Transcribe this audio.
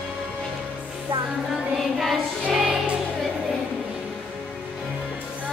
Something has changed within me.